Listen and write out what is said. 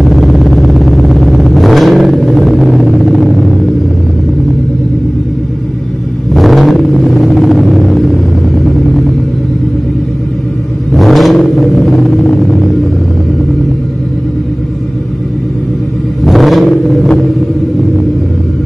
(no speech)